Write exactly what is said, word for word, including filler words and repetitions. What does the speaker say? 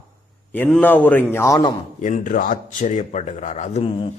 என்ன ஒரு ஞானம் என்று ஆச்சரியப்படுகிறார். அது.